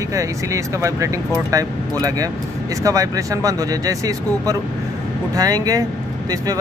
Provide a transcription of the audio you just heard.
ठीक है, इसीलिए इसका vibrating 4 type बोला गया। इसका वाइब्रेशन बंद हो जाए, जैसे इसको ऊपर उठाएंगे तो इसमें।